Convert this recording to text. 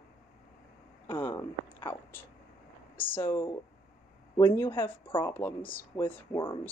out. So when you have problems with worms,